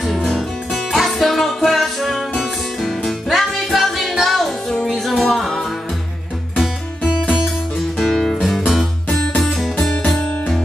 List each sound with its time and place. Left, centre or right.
0.0 s music: centre
8.0 s music: centre